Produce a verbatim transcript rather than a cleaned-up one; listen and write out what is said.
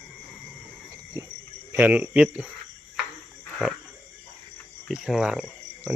แผ่นปิด ครับ ปิดข้างล่าง